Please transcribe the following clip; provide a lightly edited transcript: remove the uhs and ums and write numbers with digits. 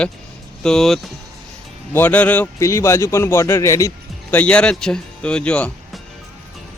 તો બોર્ડર પેલી બાજુ પણ બોર્ડર રેડી તૈયાર જ છે. તો જો.